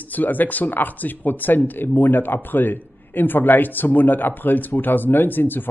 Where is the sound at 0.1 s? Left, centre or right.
Left.